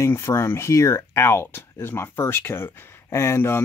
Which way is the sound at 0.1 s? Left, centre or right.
Left.